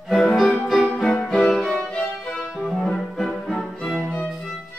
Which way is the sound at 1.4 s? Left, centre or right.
Centre.